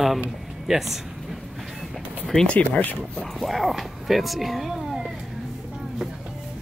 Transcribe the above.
Yes. Green tea marshmallow. Wow, fancy. Yeah.